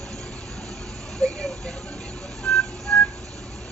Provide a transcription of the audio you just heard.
Seguir volteando también.